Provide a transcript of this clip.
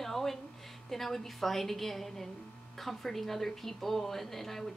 And then I would be fine again and comforting other people, and then I would